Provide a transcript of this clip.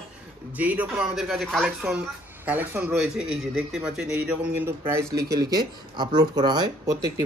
যেই রকম আমাদের কাছে কালেকশন রয়েছে, এই যে দেখতে পাচ্ছেন, এইরকম কিন্তু প্রাইস লিখে লিখে আপলোড করা হয় প্রত্যেকটি।